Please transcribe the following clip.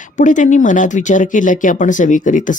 पुढे त्यांनी मनात विचार केला की आपण सेवेकरी.